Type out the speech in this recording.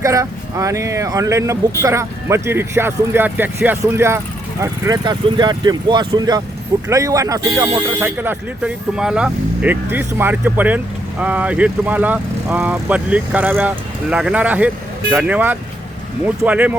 करा आणि online book करा. मग ती रिक्षा असून द्या, टॅक्सी असून द्या, ट्रक असून द्या, टेम्पो असून द्या, कुठलंही वाहन असून द्या, मोटरसायकल असली तरी तुम्हाला 31 मार्चपर्यंत हे तुम्हाला बदली कराव्या लागणार आहेत. धन्यवाद. मूचवाले.